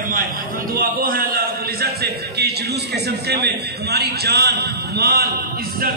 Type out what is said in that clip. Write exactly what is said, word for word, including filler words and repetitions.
फरमाए। हम दुआ गो हैं अल्लाह रब्बुल इज़्ज़त से कि इस जुलूस के सदक़े में हमारी जान, माल, इज्जत।